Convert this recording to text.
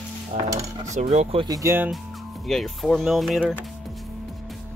So real quick again, you got your 4mm.